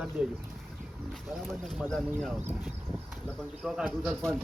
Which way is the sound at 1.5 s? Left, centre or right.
Centre.